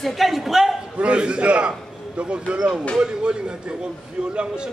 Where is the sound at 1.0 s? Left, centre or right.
Right.